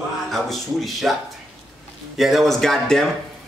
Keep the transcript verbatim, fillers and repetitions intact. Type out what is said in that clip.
I was truly shocked. Yeah, that was Goddamn.